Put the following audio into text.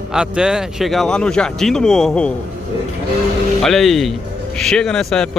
Até chegar lá no Jardim do Morro. Olha aí, chega nessa época.